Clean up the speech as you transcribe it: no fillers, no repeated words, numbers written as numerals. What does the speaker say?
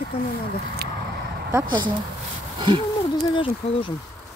Оно надо. Так возьмем. Ну, морду завяжем, положим.